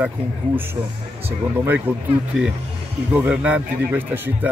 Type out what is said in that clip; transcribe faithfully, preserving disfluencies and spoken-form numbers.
Concusso, secondo me, con tutti i governanti di questa città.